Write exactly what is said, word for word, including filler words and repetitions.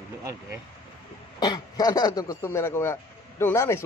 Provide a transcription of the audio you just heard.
Luag eh. Ano itong customer ako nga. Dong nanay.